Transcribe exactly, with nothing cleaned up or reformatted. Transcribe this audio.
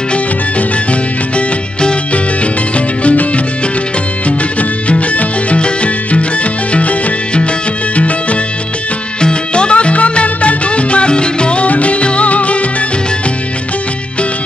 Todos comentan tu matrimonio.